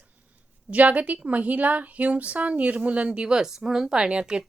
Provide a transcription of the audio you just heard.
जागतिक महिला हिंसा निर्मूलन दिवस म्हणून पाळण्यात येतो.